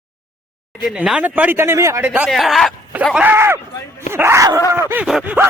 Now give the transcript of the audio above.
ના નથી પાડી તને મેં.